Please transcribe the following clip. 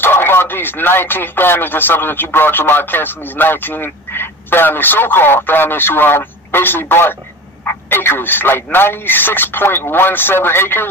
Talk about these 19 families. That's something that you brought to my attention. These 19 families, so-called families, who basically bought acres, like 96.17 acres.